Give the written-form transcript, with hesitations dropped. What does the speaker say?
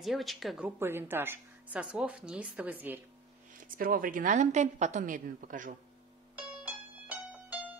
Девочка, группа «Винтаж». Со слов «Неистовый зверь». Сперва в оригинальном темпе, потом медленно покажу.